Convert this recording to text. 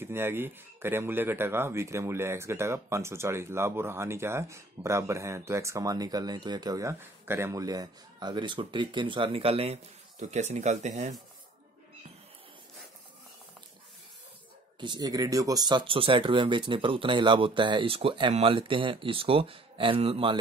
कितनी आएगी, क्रय मूल्य घटागा विक्रय मूल्य, एक्स घटागा 540। लाभ और हानि क्या है, बराबर है, तो एक्स का मान निकाल लें तो यह क्या हो गया, क्रय मूल्य है। अगर इसको ट्रिक के अनुसार निकालें तो कैसे निकालते हैं, किसी एक रेडियो को 760 रुपये में बेचने पर उतना ही लाभ होता है। इसको एम मान लेते हैं, इसको एन मान।